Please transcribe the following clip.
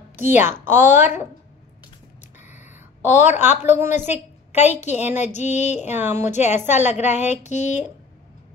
किया। और आप लोगों में से कई की एनर्जी मुझे ऐसा लग रहा है कि।